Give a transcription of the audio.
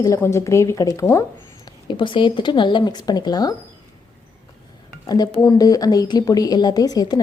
இதில் கொஞ்சம் கிரேவி கிடைக்கும். இப்போ சேர்த்துட்டு நல்லா மிக்ஸ் பண்ணிக்கலாம். அந்த பூண்டு, அந்த இட்லி பொடி எல்லாத்தையும் சேர்த்து.